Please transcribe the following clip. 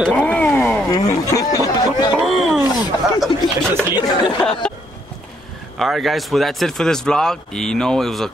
All right, guys, well, that's it for this vlog. You know, it was a